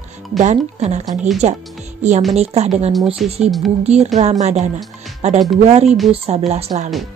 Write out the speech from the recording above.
Dan kenakan hijab. Ia menikah dengan musisi Bugi Ramadhana pada 2011 lalu.